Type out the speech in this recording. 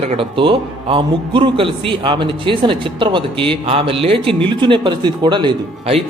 తిరగడంతో ఆ ముగ్గురు కలిసి ఆమెను చేసిన చిత్రవదకి ఆమె లేచి నిలుచునే పరిస్థితి కూడా లేదు. అయితే.